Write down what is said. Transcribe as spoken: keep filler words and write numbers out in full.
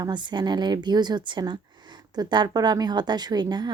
আমার চ্যানেলের ভিউজ হচ্ছে না। তো তারপর আমি হতাশ হই না।